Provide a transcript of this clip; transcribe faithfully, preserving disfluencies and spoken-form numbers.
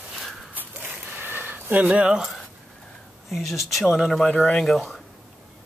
And now he's just chilling under my Durango.